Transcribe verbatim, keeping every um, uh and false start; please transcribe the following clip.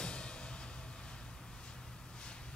(no speech)